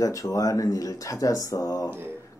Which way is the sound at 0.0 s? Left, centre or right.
Left.